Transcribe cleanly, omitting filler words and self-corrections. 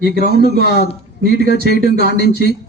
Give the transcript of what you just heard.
ఈ గ్రౌండ్ నీట్గా చేయటం కానించి.